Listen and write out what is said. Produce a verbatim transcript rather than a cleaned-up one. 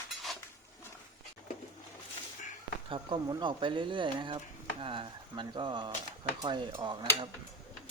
ครับก็หมุนออกไปเรื่อยๆนะครับ อ่า มันก็ค่อยๆออกนะครับ